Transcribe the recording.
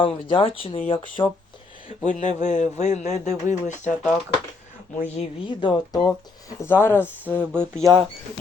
Вдячний, якщо б ви не дивилися так мої відео, то зараз би б я.